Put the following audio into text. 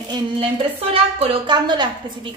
En la impresora colocando la especificación.